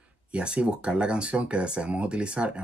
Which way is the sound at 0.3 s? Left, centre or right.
Centre.